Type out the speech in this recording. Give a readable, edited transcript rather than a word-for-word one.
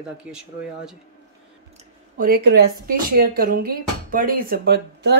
की शुरू है आज। और एक रेसिपी शेयर करूंगी, बड़ी ज़बरदस्त।